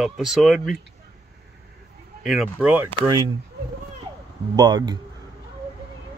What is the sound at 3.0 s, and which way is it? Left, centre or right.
Speech, right.